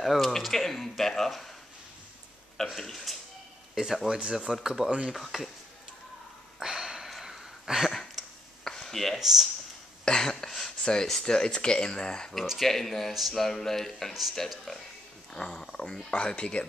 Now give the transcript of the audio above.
Oh. It's getting better. A bit. Is that why there's a vodka bottle in your pocket? Yes. So it's getting there. But It's getting there slowly and steadily. Oh, I hope you get